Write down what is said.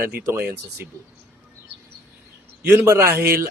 Nandito ngayon sa Cebu. Yun marahil.